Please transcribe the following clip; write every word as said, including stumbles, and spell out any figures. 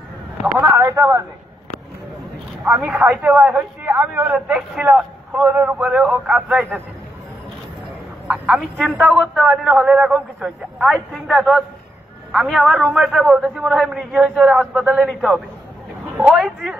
তখন আড়াইটা বাজে, আমি খাইতে বাইর হয়েছি, আমি ওরে দেখছিলাম ফ্লোরের উপরে ও কাতরাইতেছে। আমি চিন্তাও করতে পারি না হলে এরকম কিছু হয়েছে। I think that was, আমি আমার রুমমেটরে বলতেছি মনে হয় মৃগী হয়েছে, ওরে হাসপাতালে নিতে হবে। ওই।